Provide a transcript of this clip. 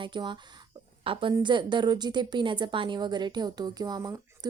किंवा आपण दररोज जिथे पिण्याचं पाणी वगैरे ठेवतो किंवा मग.